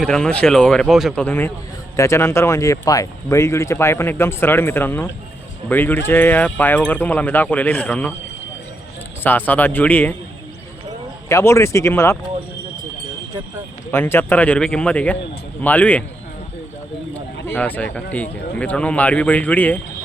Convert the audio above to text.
मित्रांनो, शेलो वगैरे पाहू शकता तुम्ही. त्याच्यानंतर म्हणजे पाय, बैलजोडीचे पाय पण एकदम सरळ मित्रांनो. बैलजोडीचे पाय वगैरे तुम्हाला मी दाखवलेले आहे मित्रांनो. सहा सात आठ जोडी आहे. क्या बोल रहे इसकी कीमत आप? 75,000 रुपये किंमत आहे क्या? मालवी आहे असं आहे का? ठीक आहे मित्रांनो, माळवी बैलजोडी आहे.